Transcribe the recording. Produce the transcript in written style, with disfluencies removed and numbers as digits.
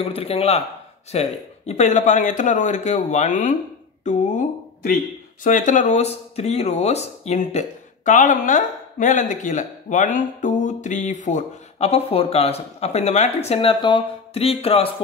கொடுத்துருக்கீங்களா? சரி, இப்போ இதில் பாருங்கள் எத்தனை ரோ இருக்குது? 1 2 3. ஸோ எத்தனை rose? 3 rose into காலம்னா மேலேருந்து கீழே 1 2 3 4. அப்போ 4 காலம்ஸ். அப்போ இந்த மேட்ரிக்ஸ் என்ன அர்த்தம்? 3 × 4.